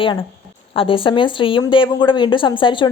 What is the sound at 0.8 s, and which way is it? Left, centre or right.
A woman's voice, left.